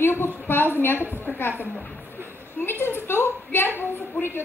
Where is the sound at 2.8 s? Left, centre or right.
Left.